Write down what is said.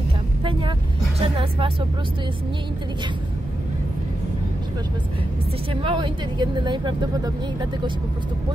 Penia, żadna z was po prostu jest nieinteligentna. Przepraszam was, jesteście mało inteligentne najprawdopodobniej, dlatego się po prostu.